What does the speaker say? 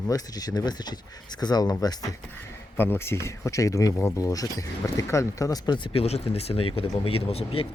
Вистачить чи не вистачить, сказали нам вести пан Олексій. Хоча я думаю, можна було ложити вертикально. Та у нас, в принципі, ложити не сильно є куди, бо ми їдемо з об'єкту.